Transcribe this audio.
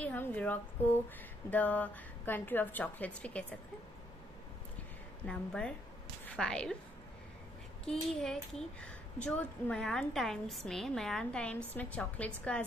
हम यूरोप को the country of chocolates भी कह सकते हैं। नंबर 5 की है कि जो मयान टाइम्स में चॉकलेट्स का।